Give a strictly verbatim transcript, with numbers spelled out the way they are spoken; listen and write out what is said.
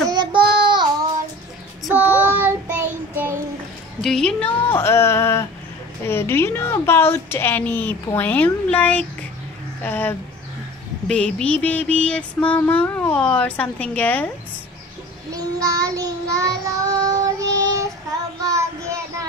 It's a ball. It's a ball. Ball painting. Do you know? Uh, uh, do you know about any poem like uh, "Baby, Baby, Yes, Mama" or something else? Linga linga lori, come again.